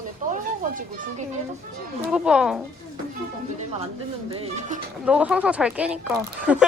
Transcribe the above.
떨궈가지고 두 개 깨졌어. 이거 봐. 내 말 안 듣는데. 너가 항상 잘 깨니까.